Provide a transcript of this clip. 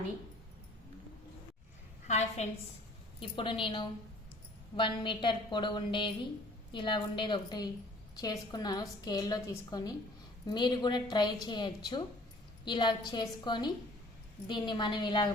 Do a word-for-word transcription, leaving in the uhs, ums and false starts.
Hi friends, ఇప్పుడు నేను one metre పొడవు ఉండేది ఇలా ఉండేది ఒకటి చేసుకున్నాను స్కేల్లో తీసుకొని. మీరు కూడా ట్రై చేయొచ్చు. ఇలా చేసుకొని దీన్ని మనం ఇలా.